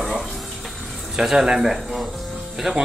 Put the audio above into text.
ཞ་ཞ་ལེན་པས། ཞ་ཞ་གོང་